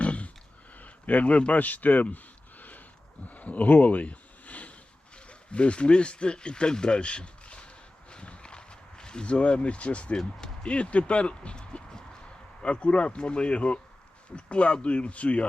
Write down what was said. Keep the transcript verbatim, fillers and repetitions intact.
Як ви бачите, голий, без листя і так далі. Зелених частин. І тепер акуратно ми його вкладаємо в цю.